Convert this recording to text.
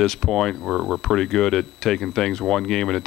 This point, we're pretty good at taking things one game at a